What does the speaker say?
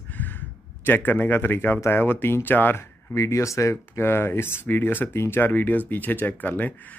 Check करने का तरीका बताया, वो 3-4 वीडियो से, इस वीडियो से 3-4 वीडियोस पीछे चेक कर लें।